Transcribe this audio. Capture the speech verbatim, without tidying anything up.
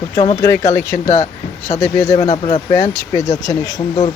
খুব চমৎকার এই কালেকশনটা সাথে পেয়ে যাবেন আপনারা প্যান্ট পেয়ে যাচ্ছেন এই সুন্দর।